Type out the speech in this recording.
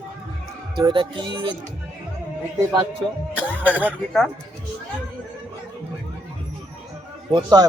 তো এটা কি বুঝতেই পারছো, ভগবত গীতা। পড়তে হয়।